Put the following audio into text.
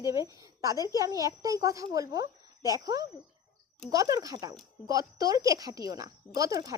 দেবে, তাদেরকে আমি একটাই কথা বলবো, দেখো গতর খাটাও, গতরকে খাটিও না, গতর খাটাও।